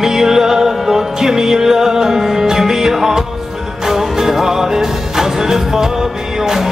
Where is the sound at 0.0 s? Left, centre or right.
Centre.